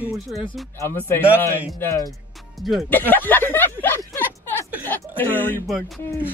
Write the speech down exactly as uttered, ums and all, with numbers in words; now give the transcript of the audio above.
What's your answer? I'm gonna say Nothing. None. None. Good. Sorry, buck.